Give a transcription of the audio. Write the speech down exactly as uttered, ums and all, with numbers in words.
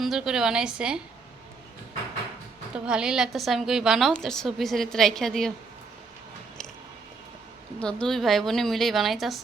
সুন্দর করে বানাইছে, তো ভালোই লাগতেছে। আমি কই বানাও, তোর ছবি সেরিতে রাইখা দিও। তো দুই ভাই বোনে মিলেই বানাইতেছে।